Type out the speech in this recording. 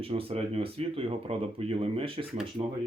Середню освіту, його, правда, поїли миші, смачного.